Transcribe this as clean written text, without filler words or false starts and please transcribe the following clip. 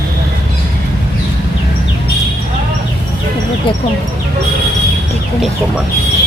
এগুলো tecoma. Tecoma.